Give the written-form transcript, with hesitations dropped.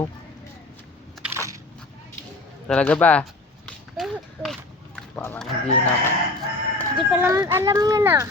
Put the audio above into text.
Talaga ba? Parang hindi naman. Hindi ko naman alam yun ah.